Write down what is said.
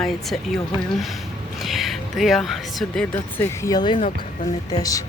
Йогою. То я сюди до цих ялинок, вони теж.